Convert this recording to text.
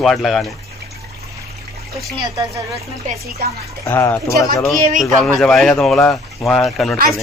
वाट लगाने। कुछ नहीं होता, जरूरत में पैसे ही काम आते। हाँ, तो बोला चलो फिर बाद में जब आएगा तो मैं बोला वहाँ कन्वर्ट कर।